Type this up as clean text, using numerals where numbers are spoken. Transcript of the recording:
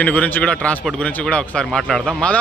దీని గురించి కూడా, ట్రాన్స్పోర్ట్ గురించి కూడా ఒకసారి మాట్లాడదాం. మాదా.